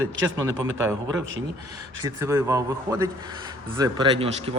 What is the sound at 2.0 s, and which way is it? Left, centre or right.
A man's voice, centre.